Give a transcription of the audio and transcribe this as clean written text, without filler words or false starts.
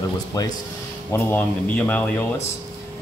Was placed, one along the medial malleolus.